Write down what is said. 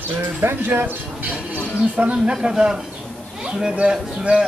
Bence insanın ne kadar süre.